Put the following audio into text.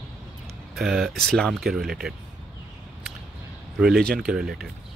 इस्लाम के related, religion के related.